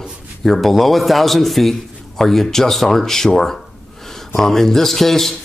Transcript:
You're below 1,000 feet or you just aren't sure. In this case,